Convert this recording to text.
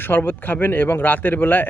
শরবত খাবেন এবং রাতের বেলা।